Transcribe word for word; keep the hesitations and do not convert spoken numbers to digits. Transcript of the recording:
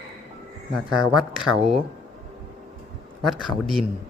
นะคะวัดเขา วัดเขาดิน